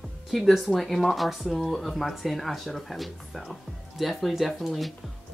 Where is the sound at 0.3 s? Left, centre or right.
Centre.